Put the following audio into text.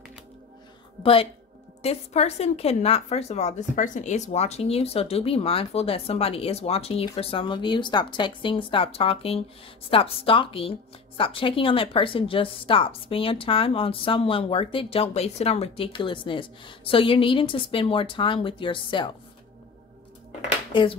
But this person cannot, first of all, this person is watching you. So do be mindful that somebody is watching you for some of you. Stop texting, stop talking, stop stalking, stop checking on that person. Just stop. Spend your time on someone worth it. Don't waste it on ridiculousness. So you're needing to spend more time with yourself is